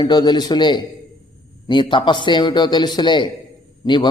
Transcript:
ఏంటో తెలుసులే, నీ తపస్సు ఏమిటో తెలుసులే, నీ.